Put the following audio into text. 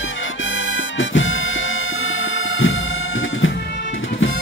(no speech)